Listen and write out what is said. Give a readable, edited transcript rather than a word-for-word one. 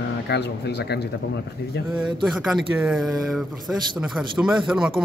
Κάλεσμα που θέλεις να κάνεις για τα επόμενα παιχνίδια. Το είχα κάνει και προχθές, τον ευχαριστούμε. Θέλουμε ακόμα.